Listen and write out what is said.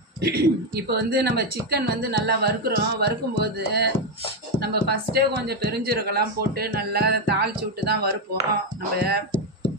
இப்போ வந்து நம்ம சிக்கன் வந்து நல்லா வறுக்கிறோம். வறுக்கும்போது நம்ம ஃபஸ்ட்டே கொஞ்சம் பெருஞ்சீரகம்லாம் போட்டு நல்லா தாளித்து விட்டு தான் வறுப்போம் நம்ம.